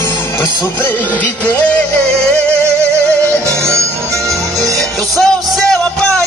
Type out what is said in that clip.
Pra sobreviver. Eu sou o seu.